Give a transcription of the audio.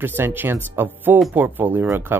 chance of full portfolio recovery.